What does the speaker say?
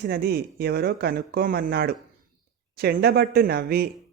ఎవరో కనుక్కోమన్నాడు. చెండభట్టు నవ్వి.